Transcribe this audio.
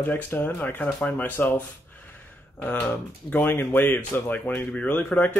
Projects done. I kind of find myself going in waves of like wanting to be really productive.